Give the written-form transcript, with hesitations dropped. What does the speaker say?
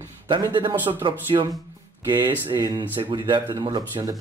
También tenemos otra opción que es en seguridad. Tenemos la opción de